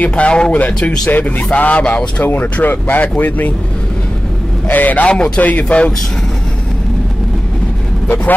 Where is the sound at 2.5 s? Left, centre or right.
Left.